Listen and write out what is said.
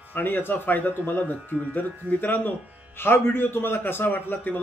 आणि याचा फायदा तुम्हाला नक्की होईल. तर मित्रांनो, हा व्हिडिओ तुम्हाला कसा वाटला ते मला